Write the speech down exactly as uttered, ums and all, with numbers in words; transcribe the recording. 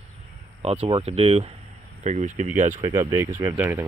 Lots of work to do. Figured we should give you guys a quick update because we haven't done anything.